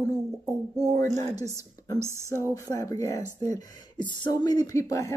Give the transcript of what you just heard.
Award, and I'm so flabbergasted. It's so many people I have.